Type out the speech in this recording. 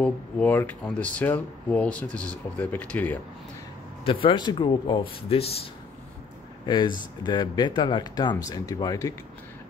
Work on the cell wall synthesis of the bacteria. The first group of this is the beta-lactams antibiotic.